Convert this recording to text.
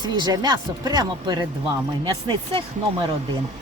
Свіже м'ясо прямо перед вами. М'ясний цех номер 1.